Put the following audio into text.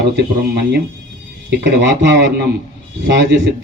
పార్వతీపురం మన్యం. ఇక్కడ వాతావరణం సహజ సిద్ధ.